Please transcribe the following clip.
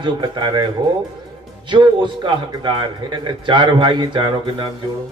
जो बता रहे हो, जो उसका हकदार है, अगर चार भाई है चारों के नाम जोड़ो।